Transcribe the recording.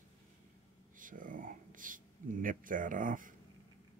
So let's nip that off.